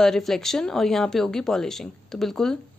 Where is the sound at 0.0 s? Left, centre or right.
Centre.